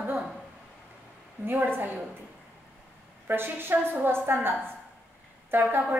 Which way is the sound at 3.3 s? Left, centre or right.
Right.